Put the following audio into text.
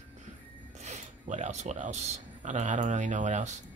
What else? What else? I don't really know what else.